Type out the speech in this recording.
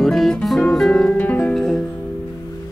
り続け。